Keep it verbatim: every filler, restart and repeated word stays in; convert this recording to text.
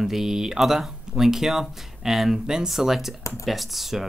The other link here, and then select best service.